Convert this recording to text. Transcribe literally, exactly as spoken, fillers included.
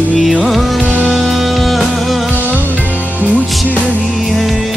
दुनिया पूछ रही है।